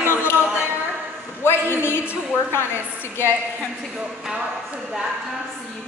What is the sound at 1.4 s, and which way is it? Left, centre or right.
A man's voice, left.